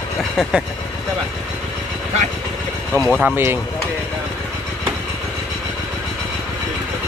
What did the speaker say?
ใช่ป่ะ ใช่ ก็หมูทำเอง ทำเองนะครับ